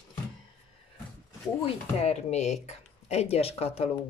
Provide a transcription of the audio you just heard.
Új termék, egyes katalógus.